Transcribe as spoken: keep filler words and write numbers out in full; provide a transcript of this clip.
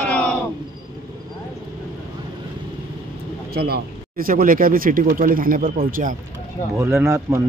चलो, इसे को लेकर अभी सिटी कोतवाली थाने पर पहुंचे आप। भोलेनाथ मंदिर।